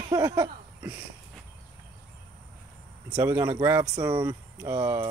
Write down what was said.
So we're gonna grab some.